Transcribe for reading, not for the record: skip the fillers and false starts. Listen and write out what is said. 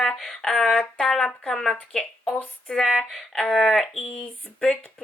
Ta lampka ma takie ostre i zbyt